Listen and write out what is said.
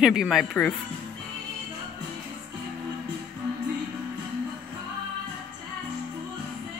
Gonna be my proof.